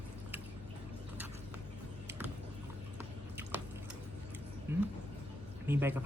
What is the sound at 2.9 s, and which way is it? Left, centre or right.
Squish, centre.